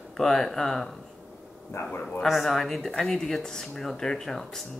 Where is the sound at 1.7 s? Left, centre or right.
Left.